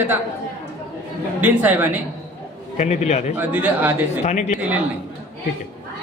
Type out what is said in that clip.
आता डीन साहेबांनी त्यांनी दिले आदेश? दिले आदेश. स्थानिक दिलेले नाही. ठीक आहे.